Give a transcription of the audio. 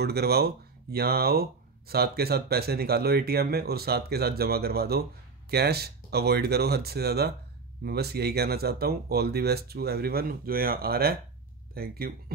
करवाओ, यहाँ आओ, साथ के साथ पैसे निकालो ATM में और साथ के साथ जमा करवा दो। कैश अवॉइड करो हद से ज़्यादा। मैं बस यही कहना चाहता हूँ। All the best to everyone जो यहाँ आ रहा है। Thank you.